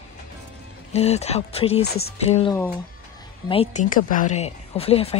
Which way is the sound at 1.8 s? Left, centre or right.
Left.